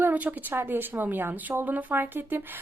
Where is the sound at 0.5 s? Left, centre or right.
Right.